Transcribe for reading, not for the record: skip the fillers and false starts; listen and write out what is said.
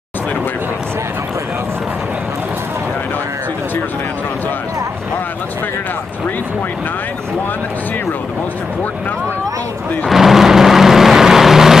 Away from. Yeah, I know. I can see the tears in Antron's eyes. All right, let's figure it out. 3.910, the most important number in both of these.